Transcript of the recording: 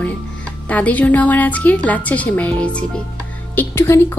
তাদের জন্য আমার আজকের লাচ্ছা সেমাইয়ের রেসিপি। একটুখানি।